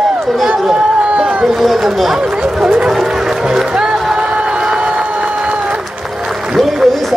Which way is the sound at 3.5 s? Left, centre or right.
Centre.